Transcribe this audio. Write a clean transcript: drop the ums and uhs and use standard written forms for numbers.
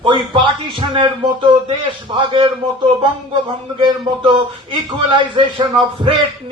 ওই পার্টিশনের মতো, দেশ ভাগের মতো, বঙ্গভঙ্গের মতো equalisation of rate.